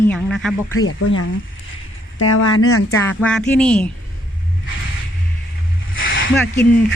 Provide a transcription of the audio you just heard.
หยังนะคะบ่เครียดบ่หยัง แต่ว่าเนื่องจากว่าที่นี่ เมื่อกิน